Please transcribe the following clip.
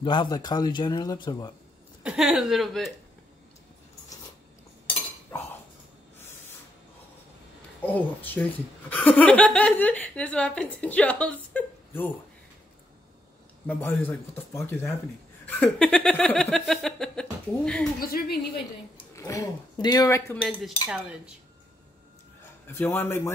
Do I have like Kylie Jenner lips or what? A little bit. Oh, I'm shaking. This is what happened to Charles. Dude. My body's like, what the fuck is happening? Ooh. What's Ruby and Levi doing? Oh. Do you recommend this challenge? If you want to make money.